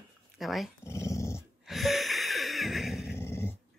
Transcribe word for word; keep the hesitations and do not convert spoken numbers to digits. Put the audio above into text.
Давай.